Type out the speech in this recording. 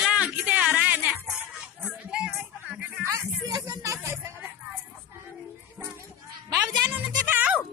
ल गीतै हरायो नि। बाबु जानु न त्यता आऊ।